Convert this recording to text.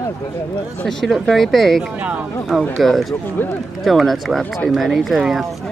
Does she look very big? No. Oh, good. Don't want her to have too many, do you?